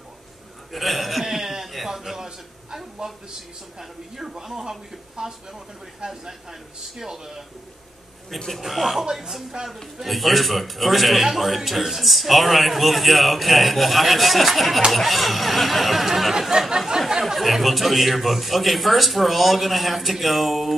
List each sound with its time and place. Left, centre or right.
0.7 s chuckle: centre
1.9 s a sound: centre
3.0 s speech: right
4.2 s speech: centre
6.0 s speech: right
7.0 s speech: centre
8.5 s speech: centre
9.6 s speech: right
10.0 s speech: centre